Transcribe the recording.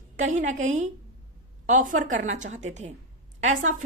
कहीं ना कहीं ऑफर करना चाहते थे, ऐसा।